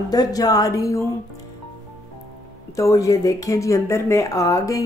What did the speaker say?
अंदर जा रही हूँ तो ये देखें जी अंदर मैं आ गई।